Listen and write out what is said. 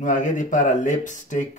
نو هغې دپاره لیپسټیک.